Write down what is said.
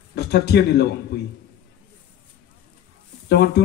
Ratha thian ni lo ang pui. Chong.